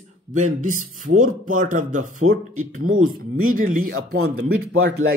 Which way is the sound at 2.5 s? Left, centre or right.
Right.